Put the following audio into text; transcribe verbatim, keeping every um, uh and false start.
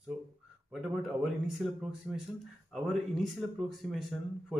So what about our initial approximation? Our initial approximation for